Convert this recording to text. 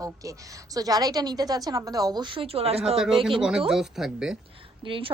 ওকে, so যারা এটা নিতে চাচ্ছেন আপনাদের অবশ্যই চলে আসতে হবে। কিন্তু অনেক জোস থাকবে। গ্রিন।